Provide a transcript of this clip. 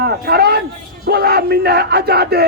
কারণ গোলামি না আজাদি।